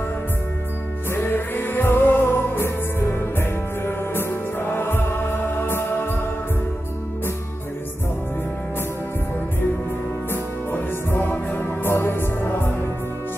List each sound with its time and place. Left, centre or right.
1.1 s music: left
10.3 s music: left